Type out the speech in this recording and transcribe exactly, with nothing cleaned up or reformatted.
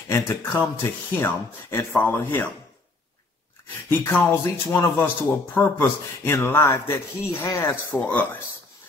and to come to him and follow him. He calls each one of us to a purpose in life that he has for us.